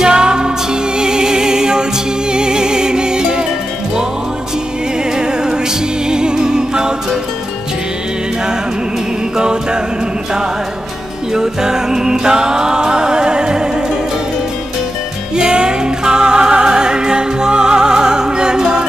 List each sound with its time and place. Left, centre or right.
0.0 s music: centre
5.1 s music: centre
9.4 s a capella: right
11.3 s music: centre
15.3 s music: centre